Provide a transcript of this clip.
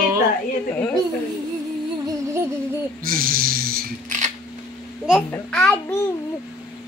This I.